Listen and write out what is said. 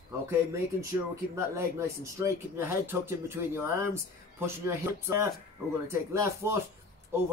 Okay, making sure we're keeping that leg nice and straight, keeping your head tucked in between your arms, pushing your hips there. And we're going to take left foot over.